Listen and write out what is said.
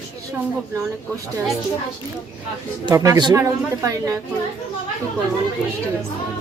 সম্ভব না, অনেক কষ্টে আছি। তো আপনি কিছু ভাড়াও দিতে পারি না এখন, কি করবো, অনেক কষ্টে আছি।